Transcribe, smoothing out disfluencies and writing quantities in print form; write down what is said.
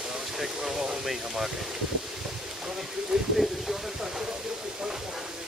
Eens kijken wat we allemaal mee gaan maken.